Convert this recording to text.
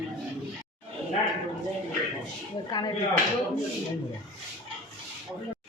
কানের।